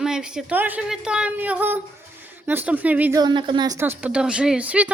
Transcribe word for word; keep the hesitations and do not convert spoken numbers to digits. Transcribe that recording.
Ми всі теж вітаємо його. Наступне відео на каналі Стас подорожує світом.